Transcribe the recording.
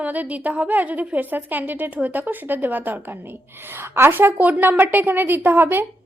তোমাদের দিতে হবে, আর যদি ফ্রেশার্স ক্যান্ডিডেট হয়ে থাকো সেটা দেওয়ার দরকার নেই। আশা কোড নাম্বারটা এখানে দিতে হবে।